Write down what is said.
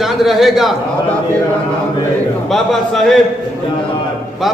ચાંદ रहेगा. બાબા સાહેબ.